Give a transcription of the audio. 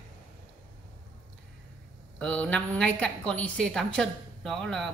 Nằm ngay cạnh con IC 8 chân, đó là.